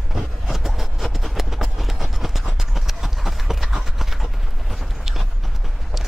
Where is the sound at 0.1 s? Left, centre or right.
Centre.